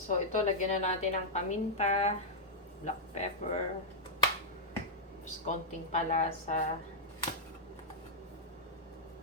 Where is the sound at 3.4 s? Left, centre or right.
Left.